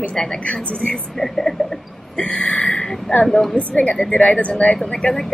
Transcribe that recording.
みたいな感じです。娘が寝てる間じゃないとなかなか。